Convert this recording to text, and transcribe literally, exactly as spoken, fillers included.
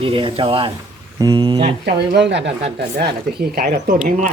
นี่เดี๋ยวเจ้าว่า อืม เจ้าไปเบิ่งนั่นนั่นนั่นนั่นนั่นจะขี่ไก่แล้วต้นแห้งน้อย.